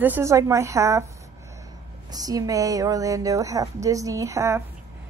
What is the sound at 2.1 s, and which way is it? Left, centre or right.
A woman's voice, centre.